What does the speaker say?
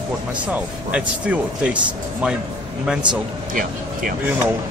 Support myself. It still takes my mental, you know,